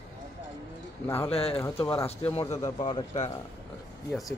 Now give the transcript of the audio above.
না হলে হয়তো বা রাষ্ট্রীয় মর্যাদা পাওয়ার একটা ই আছে।